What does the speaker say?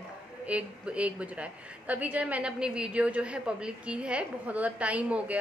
एक बज रहा है, तभी जो है मैंने अपनी वीडियो जो है पब्लिक की है। बहुत ज़्यादा टाइम हो गया।